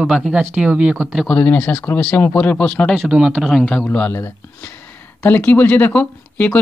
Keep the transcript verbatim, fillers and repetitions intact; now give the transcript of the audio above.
বাকি কাজটি এ ও বি একত্রে কতদিনে শেষ করবে? সেম উপরের প্রশ্নটাই, শুধুমাত্র সংখ্যাগুলো আলাদা। তাহলে কি বলছে দেখো, এ।